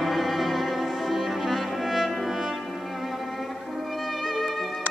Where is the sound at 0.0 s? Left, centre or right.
Centre.